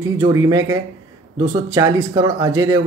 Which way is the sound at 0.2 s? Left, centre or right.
Centre.